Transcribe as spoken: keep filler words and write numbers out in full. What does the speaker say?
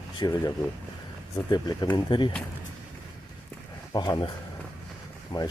Щиро дякую за теплі коментарі. Поганих.